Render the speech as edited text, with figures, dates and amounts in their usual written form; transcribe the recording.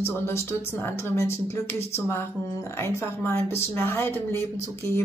Zu unterstützen, andere Menschen glücklich zu machen, einfach mal ein bisschen mehr Halt im Leben zu geben.